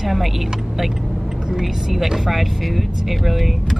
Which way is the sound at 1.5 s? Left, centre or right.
Centre.